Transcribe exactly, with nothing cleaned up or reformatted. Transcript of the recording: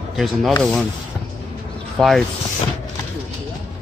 Here's another one. Five.